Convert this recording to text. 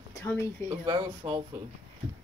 Tummy feel. It's very salty.